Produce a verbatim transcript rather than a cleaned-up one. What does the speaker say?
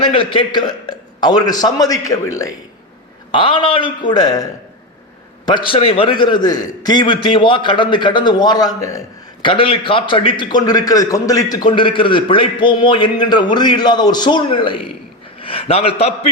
ஜனங்கள் கேட்க அவர்கள் சம்மதிக்கவில்லை. ஆனாலும் கூட பிரச்சனை வருகிறது. தீவு தீவா கடந்து கடந்து வாராங்க. கடலில் காற்று அடித்துக் கொண்டிருக்கிறது, கொந்தளித்துக் கொண்டிருக்கிறது. பிழைப்போமோ என்கின்ற உறுதி இல்லாத ஒரு சூழ்நிலை. நாங்கள் தப்பி.